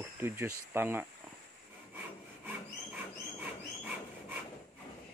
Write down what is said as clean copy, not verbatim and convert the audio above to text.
7.5.